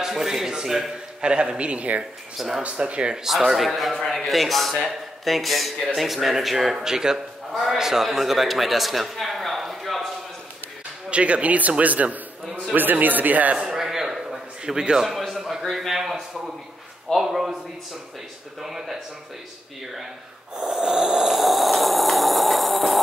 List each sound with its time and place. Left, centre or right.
0.0 s a man's voice: centre; by 2.0 s right
2.3 s a man's voice: centre
2.6 s speech: right
3.3 s a man's voice: centre
11.1 s a man's voice: right
13.6 s a sound: centre
17.1 s a man's voice: centre
18.6 s a man's voice: centre
20.5 s snoring: centre